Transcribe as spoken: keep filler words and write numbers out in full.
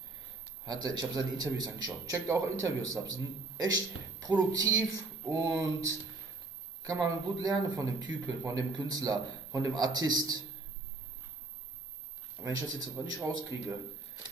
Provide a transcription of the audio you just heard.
Hatte, ich habe seine Interviews angeschaut. Checkt auch Interviews ab. Sind echt produktiv und kann man gut lernen von dem Typen, von dem Künstler, von dem Artist. Wenn ich das jetzt aber nicht rauskriege.